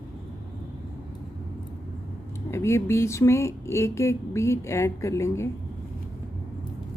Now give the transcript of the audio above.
अब ये बीच में एक एक बीड ऐड कर लेंगे।